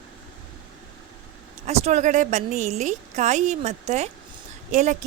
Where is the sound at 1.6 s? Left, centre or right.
Right.